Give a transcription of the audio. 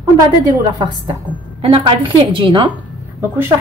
ومن بعد ديروا la farce تاعكم. أنا قعدت لي عجينه، donc واش راح.